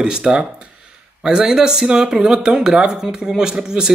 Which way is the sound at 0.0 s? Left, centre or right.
Centre.